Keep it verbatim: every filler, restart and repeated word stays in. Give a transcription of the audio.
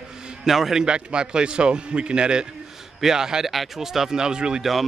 Now we're heading back to my place so we can edit. But yeah, I had actual stuff and that was really dumb.